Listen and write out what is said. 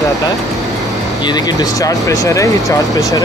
जाता है। ये देखिए डिस्चार्ज प्रेशर है, ये चार्ज प्रेशर है।